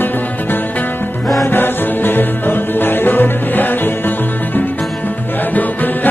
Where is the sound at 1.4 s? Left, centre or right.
Left.